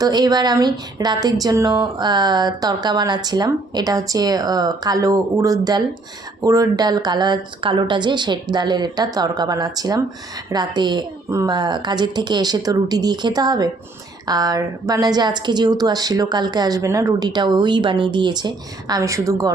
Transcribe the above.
তো এইবার আমি রাতের জন্য তড়কা বানাচ্ছিলাম। এটা হচ্ছে কালো উড়দ ডাল, কালোটা যে সে ডালের একটা তড়কা বানাচ্ছিলাম। রাতে কাজের থেকে এসে তো রুটি দিয়ে খেতে হবে। আর বানাজা আজকে যেহেতু আসছিল, কালকে আসবে না, রুটিটা ওই বানিয়ে দিয়েছে, আমি শুধু গরম।